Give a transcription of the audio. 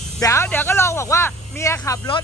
เดี๋ยวก็ลองบอกว่าเมียขับรถ